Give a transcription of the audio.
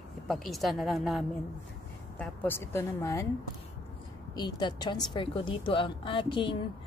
Ipag-isa na lang namin. Tapos ito naman, ita-transfer ko dito ang aking